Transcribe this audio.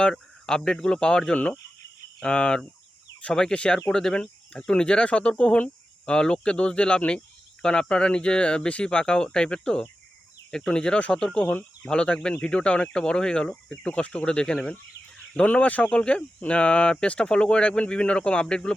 আপডেটগুলো পাওয়ার জন্য। আর সবাইকে শেয়ার করে দেবেন, একটু নিজেরা সতর্ক হন, লোককে দোষ দিয়ে লাভ নেই, কারণ আপনারা নিজে বেশি পাকা টাইপের, তো একটু নিজেরাও সতর্ক হন। ভালো থাকবেন। ভিডিওটা অনেকটা বড় হয়ে গেল, একটু কষ্ট করে দেখে নেবেন। ধন্যবাদ সকলকে। পেজটা ফলো করে রাখবেন বিভিন্ন রকম আপডেটগুলো।